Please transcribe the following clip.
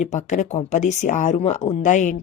పక్కన కొంపదీసి ఆరుమ ఉందా ఏంటి?